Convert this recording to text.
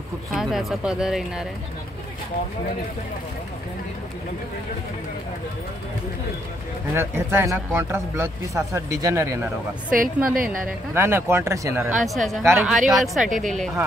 हा खूप सुंदर आहे. त्याचा पदर येणार आहे. ह्याचा आहे ना contrast blouse piece असा डिझायनर येणार बघा. सेल्फ मध्ये येणार आहे का? नाही नाही, कॉन्ट्रास्ट येणार आहे. अच्छा, कारण की आरी वर्क साठी दिले. हा.